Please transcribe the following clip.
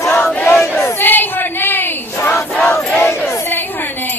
Say her name. Say her name.